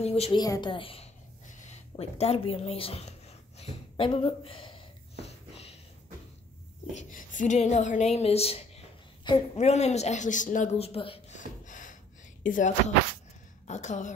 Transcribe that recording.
Wish we had that. Like, that'd be amazing. Right, boo? If you didn't know, her real name is actually Snuggles, but either I call her.